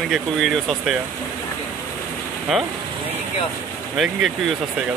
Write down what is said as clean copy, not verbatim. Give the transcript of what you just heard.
ఎక్కువ వీడియోస్ వస్తాయా? మేకింగ్ ఎక్కువ వ్యూస్ వస్తాయి కదా.